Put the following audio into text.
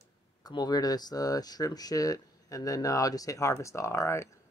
Come over here to this shrimp shit, and then I'll just hit harvest all, alright?